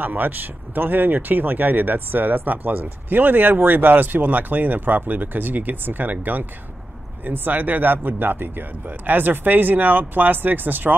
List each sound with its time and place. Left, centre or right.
0.0 s speech: right